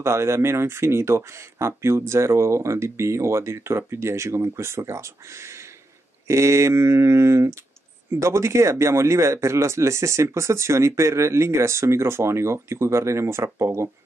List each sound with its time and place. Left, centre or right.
0.0 s speech: right